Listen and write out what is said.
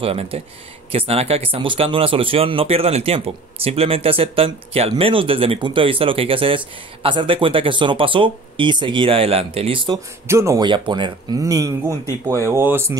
Obviamente, que están acá, que están buscando una solución, no pierdan el tiempo. Simplemente aceptan que al menos desde mi punto de vista lo que hay que hacer es hacer de cuenta que esto no pasó y seguir adelante, ¿listo? Yo no voy a poner ningún tipo de voz,